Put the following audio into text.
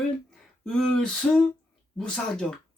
의수 무사적.